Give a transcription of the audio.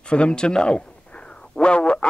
For them to know? Well,